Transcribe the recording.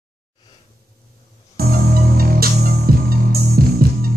(no speech)